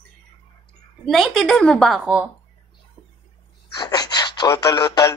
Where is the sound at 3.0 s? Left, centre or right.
Centre.